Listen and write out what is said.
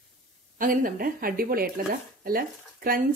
അങ്ങനെ നമ്മുടെ അടിപൊളിയായിട്ടുള്ളത് നല്ല ക്രഞ്ചി.